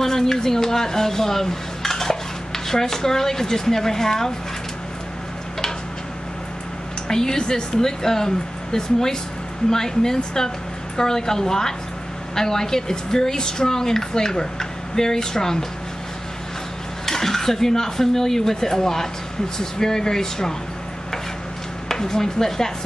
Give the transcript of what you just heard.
On using a lot of fresh garlic. I just never have. I use this moist minced up garlic a lot. I like it. It's very strong in flavor, very strong. So if you're not familiar with it a lot, it's just very, very strong. I'm going to let that